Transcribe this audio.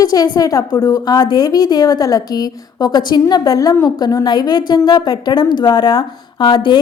చేసేటప్పుడు ఆ దేవీ దేవతలకి ఒక చిన్న బెల్లం ముక్కను నైవేద్యంగా పెట్టడం ద్వారా ఆ.